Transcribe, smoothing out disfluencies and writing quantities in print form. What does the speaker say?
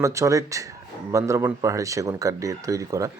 Solid Bandarban পাহাড়ি সেগুন কাঠ দিয়ে তৈরি করা।